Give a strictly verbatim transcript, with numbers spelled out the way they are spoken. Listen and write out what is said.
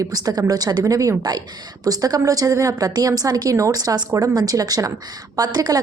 పుస్తకంలో చదివినవి ఉంటాయి. పుస్తకంలో చదివిన ప్రతి అంశానికి నోట్స్ రాసుకోవడం మంచి లక్షణం. పత్రికల.